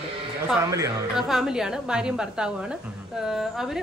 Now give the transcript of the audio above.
ഫാമിലിയാണ്, ഭാര്യയും ഭർത്താവുമാണ്. അവർ.